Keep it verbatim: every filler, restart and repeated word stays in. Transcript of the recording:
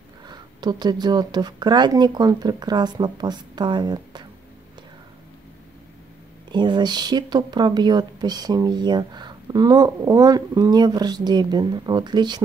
Тут идет и вкрадник, он прекрасно поставит. И защиту пробьет по семье. Но он не враждебен. Вот лично.